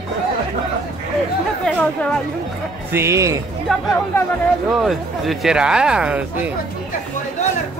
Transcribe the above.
Me pegó se va. Sí. Yo preguntándole. No, chucherada, sí.